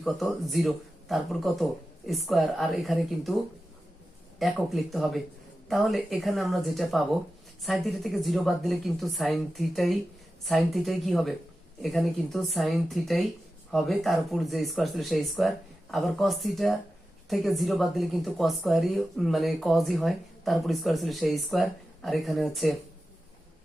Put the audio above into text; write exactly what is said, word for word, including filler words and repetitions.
কত? জিরো। তারপর কত? স্কোয়ার। আর এখানে কিন্তু একক লিখতে হবে। তাহলে এখানে আমরা যেটা পাবো, সাইন থিটা থেকে জিরো বাদ দিলে কিন্তু সাইন থিটাই সাইন থিটাই কি হবে? এখানে কিন্তু সাইন থিটাই হবে, তার উপর যে স্কোয়ার ছিল সেই স্কোয়ার। আবার কস থিটা থেকে জিরো বাদ দিলে কিন্তু কস স্কোয়ারই, মানে কসই হয়, তারপর স্কোয়ার ছিল সেই স্কোয়ার। আর এখানে হচ্ছে।